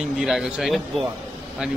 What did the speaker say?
दिइरहेको छु, होइन? अनि।